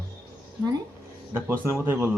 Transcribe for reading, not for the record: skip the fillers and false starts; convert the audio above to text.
মানে? এটা প্রশ্নের মতোই বললাম।